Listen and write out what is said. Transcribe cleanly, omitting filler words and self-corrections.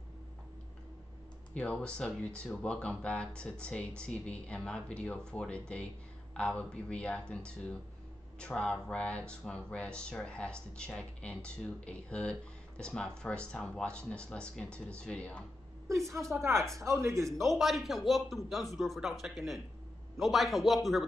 Yo, what's up YouTube? Welcome back to Tay TV, and my video for today, I will be reacting to Try Rags when Red Shirt has to check into a hood. This is my first time watching this. Let's get into this video. How many times do I gotta tell niggas nobody can walk through Dunzeldorf without checking in? Nobody can walk through here.